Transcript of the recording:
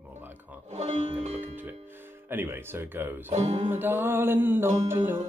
More, but I can't. I'm going to look into it. Anyway, so it goes. Oh, my darling, don't you know?